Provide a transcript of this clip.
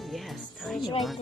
Yes, tiny one.